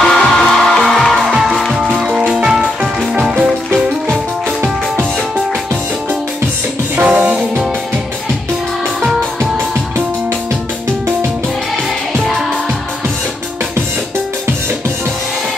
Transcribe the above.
Sing hey.